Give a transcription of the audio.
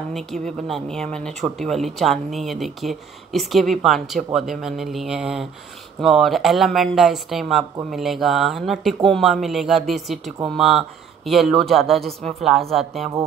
चांदनी की भी बनानी है मैंने, छोटी वाली चांदनी, ये देखिए इसके भी 5-6 पौधे मैंने लिए हैं। और एलामेंडा इस टाइम आपको मिलेगा, है ना। टिकोमा मिलेगा, देसी टिकोमा, येलो ज़्यादा जिसमें फ्लावर्स आते हैं वो